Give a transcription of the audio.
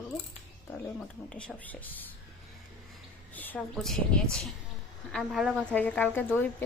তাহলে মোটামুটি সব শেষ, সব গুছিয়ে নিয়েছি। আর ভালো কথা যে কালকে দই।